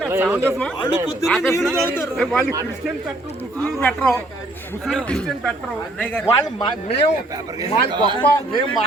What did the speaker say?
వాళ్ళు క్రిస్టియన్ పెట్టరు, ముస్లిం పెట్టరు, ముస్లిం క్రిస్టియన్ పెట్టరు. వాళ్ళు మేము వాళ్ళు గొప్ప, మేము.